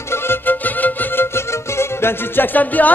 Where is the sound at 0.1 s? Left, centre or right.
Left.